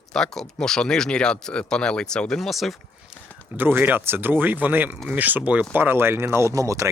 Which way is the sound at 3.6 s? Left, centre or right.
Right.